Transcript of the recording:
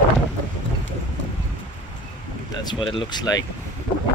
That's what it looks like.